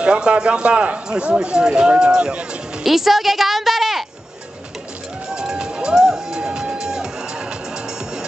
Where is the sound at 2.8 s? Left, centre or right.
Centre.